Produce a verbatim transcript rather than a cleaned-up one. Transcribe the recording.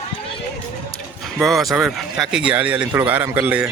બસ હવે થાકી ગયા હાલી હાલીને, થોડોક આરામ કરી લઈએ.